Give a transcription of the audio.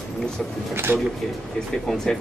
Muy satisfactorio que este consejo.